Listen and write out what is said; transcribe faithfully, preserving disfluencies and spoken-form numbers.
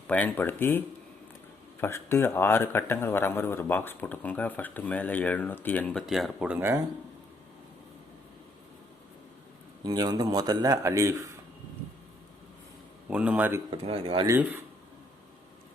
பயன்படுத்தி ஃபஸ்ட்டு ஆறு கட்டங்கள் வர மாதிரி ஒரு பாக்ஸ் போட்டுக்கோங்க. ஃபஸ்ட்டு மேலே எழுநூற்றி எண்பத்தி ஆறு போடுங்க. இங்கே வந்து முதல்ல அலீஃப் ஒன்று மாதிரி இருக்கு பார்த்தீங்களா, இது அலீஃப்.